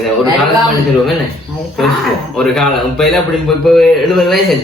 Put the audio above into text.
ஒரு காலம் பண்ணி சொல்லுவோம் என்ன? ஒரு காலம் இப்ப எல்லாம் அப்படி இப்போ 70 வயசு.